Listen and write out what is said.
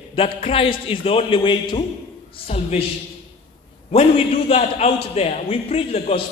That Christ is the only way to salvation. When we do that out there, we preach the gospel.